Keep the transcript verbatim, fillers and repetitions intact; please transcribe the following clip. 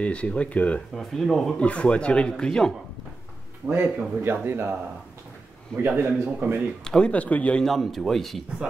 C'est vrai que Ça va filer, mais on veut pas il faut attirer le client. Ouais, et puis on veut garder la, on veut garder la maison comme elle est. Ah oui, parce qu'il y a une âme, tu vois, ici. Ça.